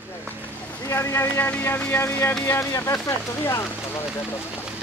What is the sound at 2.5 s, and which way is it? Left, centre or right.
Speech, left.